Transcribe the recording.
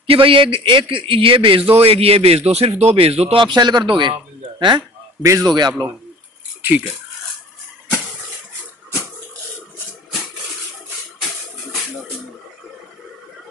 कि भाई एक ये भेज दो, एक ये भेज दो, सिर्फ दो भेज दो, तो आप सेल कर दोगे? हैं, भेज दोगे आप लोग? ठीक है।